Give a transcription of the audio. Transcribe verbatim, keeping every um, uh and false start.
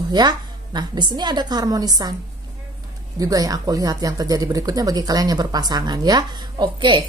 Ya. Nah, di sini ada keharmonisan juga yang aku lihat yang terjadi berikutnya bagi kalian yang berpasangan ya. Oke.